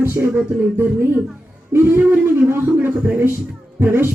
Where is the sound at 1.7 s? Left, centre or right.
Right.